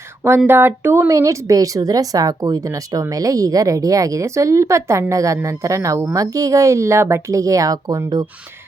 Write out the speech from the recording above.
ಒಂದು 2 ಮಿನಿಟ್ಸ್ ಬೇಯಿಸಿದ್ರೆ ಸಾಕು ಇದನ್ನು ಸ್ಟವ್ ಮೇಲೆ. ಈಗ ರೆಡಿಯಾಗಿದೆ. ಸ್ವಲ್ಪ ತಣ್ಣಗಾದ ನಂತರ ನಾವು ಮಗ್ಗಿಗೆ ಇಲ್ಲ ಬಟ್ಲಿಗೆ ಹಾಕ್ಕೊಂಡು.